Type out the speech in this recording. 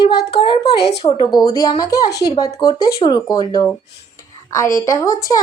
আশীর্বাদ করার পরে ছোট বৌদি আমাকে আশীর্বাদ করতে শুরু করলো। আর এটা হচ্ছে।